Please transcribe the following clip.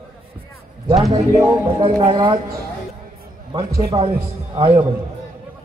ध्यान रखियो भंडारी नागराज मंच के पास आयो भाई।